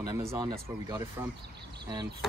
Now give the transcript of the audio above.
On Amazon, that's where we got it from. And